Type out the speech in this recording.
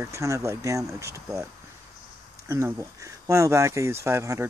They're kind of like damaged, but and a while back I used 500